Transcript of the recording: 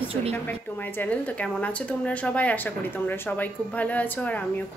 Welcome back to my channel. তো কেমন আছো তোমরা সবাই? আশা করি তোমরা সবাই খুব ভালো আছো আর আমিও।